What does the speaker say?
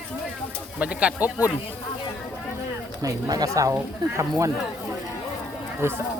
บรรยากาศอบอุ่น นี่มากับสาวคำม่วน โอ้ย